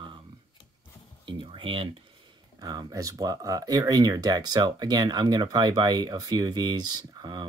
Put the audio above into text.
in your hand as well, in your deck. So again, I'm going to probably buy a few of these.